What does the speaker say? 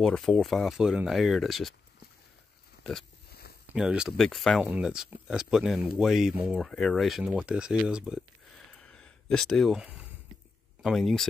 Water 4 or 5 foot in the air. That's just, you know, just a big fountain that's putting in way more aeration than what this is, but it's still, I mean, you can see.